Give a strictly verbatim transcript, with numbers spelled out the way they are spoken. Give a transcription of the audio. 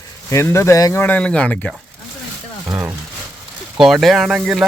എന്ത് തേങ്ങ വേണമെങ്കിലും കാണിക്കാം. ആ, കൊടയാണെങ്കിൽ.